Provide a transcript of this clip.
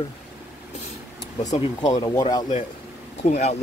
But some people call it a water outlet, coolant outlet.